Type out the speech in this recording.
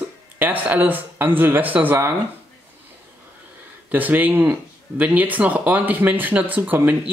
erst alles an Silvester sagen. Deswegen, wenn jetzt noch ordentlich Menschen dazukommen, wenn